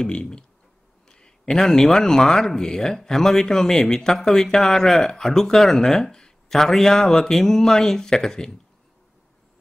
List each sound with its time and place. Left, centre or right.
0.0 s speech: centre